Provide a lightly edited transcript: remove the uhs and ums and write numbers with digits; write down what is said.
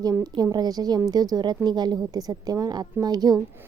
यमराजाच्या यमदेव जोरात निघाले होते सत्यवान आत्मा घेऊन.